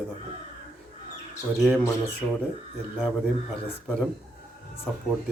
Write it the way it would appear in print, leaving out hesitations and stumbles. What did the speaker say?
ഒരേ മനസ്സോടെ എല്ലാവരെയും പരസ്പരം സപ്പോർട്ട്.